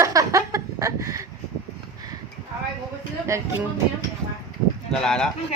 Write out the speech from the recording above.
เอาไปผมไปซื้อ อยากกิน ละลายแล้ว